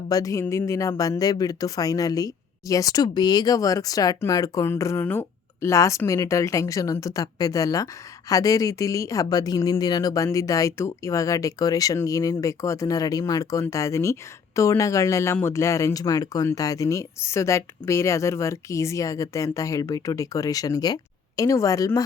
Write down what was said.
ಹಬ್ಬದ ಹಿಂದಿನ ದಿನ ಬಂದೇ ಬಿಡ್ತು ಫೈನಲಿ. ಎಷ್ಟು ಬೇಗ ವರ್ಕ್ ಸ್ಟಾರ್ಟ್ ಮಾಡಿಕೊಂಡ್ರು ಲಾಸ್ಟ್ ಮಿನಿಟಲ್ಲಿ ಟೆನ್ಷನ್ ಅಂತೂ ತಪ್ಪೇದಲ್ಲ. ಅದೇ ರೀತಿಲಿ ಹಬ್ಬದ ಹಿಂದಿನ ದಿನವೂ ಬಂದಿದ್ದಾಯಿತು. ಇವಾಗ ಡೆಕೋರೇಷನ್ಗೆ ಏನೇನು ಬೇಕೋ ಅದನ್ನು ರೆಡಿ ಮಾಡ್ಕೊತಾ ಇದ್ದೀನಿ. ತೋರಣಗಳನ್ನೆಲ್ಲ ಮೊದಲೇ ಅರೇಂಜ್ ಮಾಡ್ಕೊತಾ ಇದ್ದೀನಿ, ಸೊ that ಬೇರೆ other work easy ಆಗುತ್ತೆ ಅಂತ ಹೇಳಿಬಿಟ್ಟು ಡೆಕೋರೇಷನ್ಗೆ. ಇನ್ನು.